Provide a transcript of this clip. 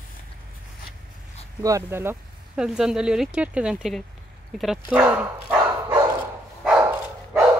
Guardalo, sta alzando le orecchie perché sente i trattori.